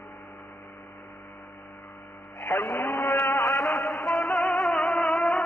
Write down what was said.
حي على الصلاة.